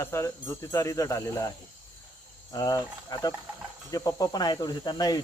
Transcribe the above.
असा ज्योतीचा रिझल्ट आलेला आहे. आता तिचे पप्पा पण आहे थोडेसे, त्यांनाही.